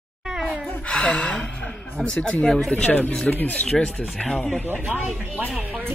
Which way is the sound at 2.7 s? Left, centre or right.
Left.